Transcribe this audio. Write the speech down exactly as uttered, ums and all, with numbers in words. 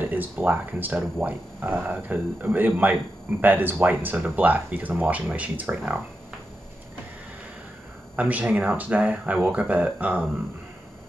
Is black instead of white, because uh, my bed is white instead of black because I'm washing my sheets right now. I'm just hanging out today. I woke up at um.